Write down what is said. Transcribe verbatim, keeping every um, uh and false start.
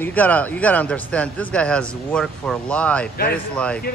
You gotta, you gotta understand, this guy has work for life. That is like.